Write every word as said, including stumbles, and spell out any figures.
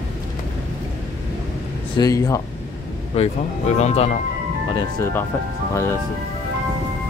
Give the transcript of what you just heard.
十月一号，瑞芳瑞芳站哦，八点四十八分，十八点四。